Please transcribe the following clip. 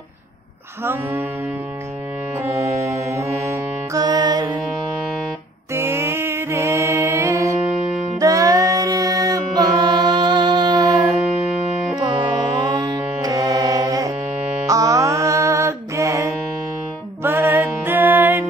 हम कूकर तेरे दरबार पौके आगे बदन।